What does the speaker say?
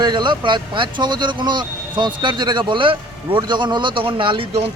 হয়ে গেল প্রায় 5-6 বছরের কোনো সংস্কার যেটাকে বলে, রোড যখন হলো তখন নালি যখন।